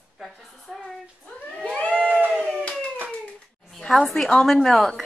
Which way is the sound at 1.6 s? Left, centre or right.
Left.